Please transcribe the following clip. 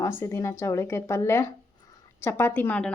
ಅಮಾವಾಸ್ಯೆ ದಿನ ಚವಳಿಕಾಯಿ ಪಲ್ಯ, ಚಪಾತಿ ಮಾಡೋಣ.